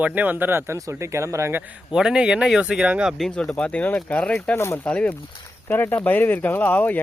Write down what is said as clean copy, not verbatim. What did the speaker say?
உடனே வந்துடுறாத்தன்னு சொல்லிட்டு கிளம்புறாங்க. உடனே என்ன யோசிக்கிறாங்க அப்படின்னு சொல்லிட்டு பார்த்தீங்கன்னா, கரெக்டாக நம்ம தலைவி கரெக்டாக பைரவி இருக்காங்களா, அவ.